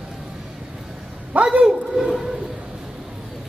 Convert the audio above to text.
Maju!